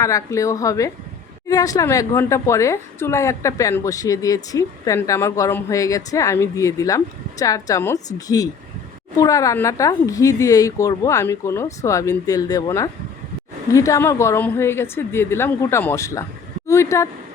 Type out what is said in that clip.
রাখলেও হবে। ফিরে আসলাম 1 ঘন্টা পরে। চুলায় একটা প্যান বসিয়ে দিয়েছি। প্যানটা আমার গরম হয়ে গেছে। আমি দিয়ে দিলাম 4 চামচ ঘি। পুরা রান্নাটা ঘি দিয়েই করব, আমি কোনো সয়াবিন তেল দেব না। ঘিটা আমার গরম হয়ে গেছে, দিয়ে দিলাম গোটা মশলা। 2টা।